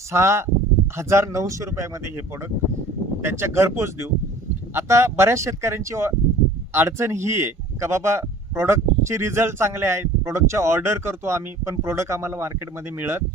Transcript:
6,900 रुपयामध्ये हे प्रोडक्ट त्यांच्या घरपोच देऊ. आता बऱ्याच शेतकऱ्यांची अडचण ही आहे का बाबा, प्रोडक्टचे रिझल्ट चांगले आहेत, प्रोडक्टच्या ऑर्डर करतो आम्ही, पण प्रोडक्ट आम्हाला मार्केटमध्ये मिळत.